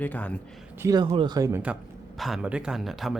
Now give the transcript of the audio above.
ด้วยกัน ที่เราเคยเหมือนกับผ่านมาด้วยกันนะทำ